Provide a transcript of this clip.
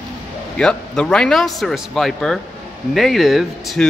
Yep, the rhinoceros viper, native to